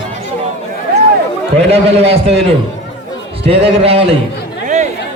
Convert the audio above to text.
కోయిలాపల్లి వాస్తవ్యులు స్టేజ్ దగ్గర రావాలి.